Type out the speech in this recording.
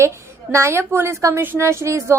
નાયબ police commissioner Shri zone.